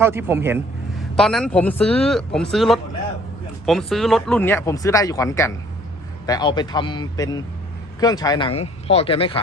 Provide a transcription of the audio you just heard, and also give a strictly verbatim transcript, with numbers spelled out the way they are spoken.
ท่าที่ผมเห็น ตอนนั้นผมซื้อผมซื้อรถ ผมซื้อรถรุ่นเนี้ย ผมซื้อได้อยู่ขอนแก่น แต่เอาไปทำเป็นเครื่องฉายหนัง พ่อแกไม่ขาย